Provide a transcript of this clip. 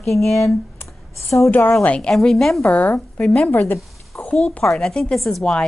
In. So darling. And remember the cool part, and I think this is why